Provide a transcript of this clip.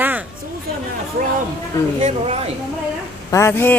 ซูซานา from ประเทศอะไร ประเท